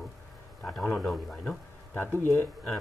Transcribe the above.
ဒါ download လုပ်နေပါပြီနော်။ဒါသူ့ရဲ့